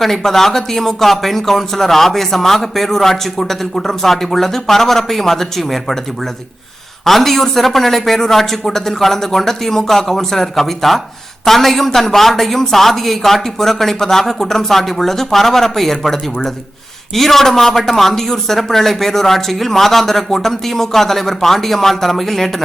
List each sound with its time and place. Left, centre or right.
0.0 s speech: centre
7.0 s speech: centre